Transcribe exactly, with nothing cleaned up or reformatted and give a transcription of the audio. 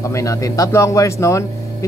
Kamay natin. Tatlo ang wires noon.